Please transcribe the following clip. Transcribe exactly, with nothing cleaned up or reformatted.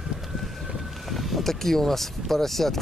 Вот такие у нас поросятки.